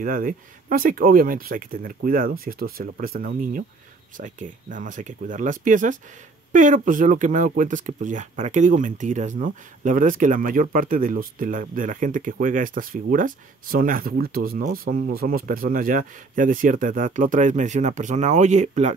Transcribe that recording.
¿Eh? No sé, obviamente pues hay que tener cuidado, si esto se lo prestan a un niño, pues nada más hay que cuidar las piezas. Pero pues yo lo que me he dado cuenta es que pues ya, ¿para qué digo mentiras, no? La verdad es que la mayor parte de la gente que juega estas figuras son adultos, ¿no? Somos personas ya de cierta edad. La otra vez me decía una persona, oye,